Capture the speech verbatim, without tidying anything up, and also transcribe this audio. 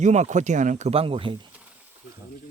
유막 코팅하는 그 방법 해야 돼.